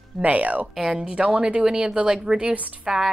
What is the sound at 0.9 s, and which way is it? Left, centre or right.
Speech, right.